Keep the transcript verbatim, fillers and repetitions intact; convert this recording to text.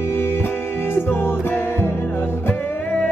Cristo de las